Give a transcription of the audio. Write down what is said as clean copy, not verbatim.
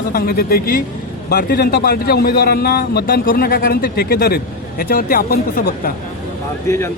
असं सांगण्यात येते की भारतीय जनता पार्टीच्या उमेदवारांना मतदान करू नका, कारण ते ठेकेदार आहेत. याच्यावरती आपण कसं बघता? भारतीय जनता.